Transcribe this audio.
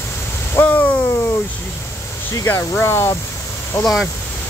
Whoa, she got robbed. Hold on.